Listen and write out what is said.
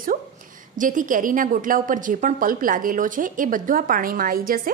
જેથી કેરીના ગોટલા ઉપર જે પણ પલ્પ લાગેલો છે એ બધો આ પાણીમાં આવી જશે.